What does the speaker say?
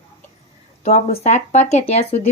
તો આપણું શાક પાકે ત્યાં સુધી.